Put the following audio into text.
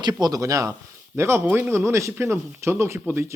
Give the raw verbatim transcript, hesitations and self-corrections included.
킥보드 그냥 내가 보이는 거 눈에 씹히는 전동 킥보드 있죠.